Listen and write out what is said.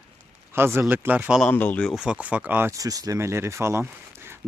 Hazırlıklar falan da oluyor. Ufak ufak ağaç süslemeleri falan.